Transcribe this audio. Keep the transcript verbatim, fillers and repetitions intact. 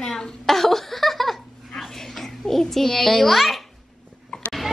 Oh. You too Here you are.